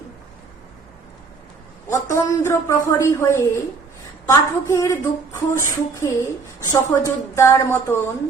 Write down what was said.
অতন্দ্র প্রহরী হয়ে পাঠকের দুঃখ সুখে সহযোদ্ধার মতন।